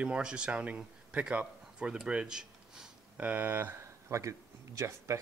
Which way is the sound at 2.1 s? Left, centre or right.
Centre.